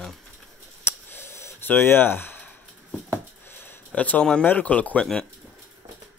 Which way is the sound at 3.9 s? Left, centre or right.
Centre.